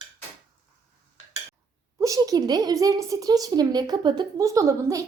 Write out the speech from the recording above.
Bu şekilde üzerini streç filmle kapatıp buzdolabında